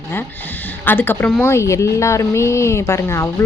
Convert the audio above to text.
அதுக்கப்புறமா எல்லாருமே பாருங்கள், அவ்வளோ.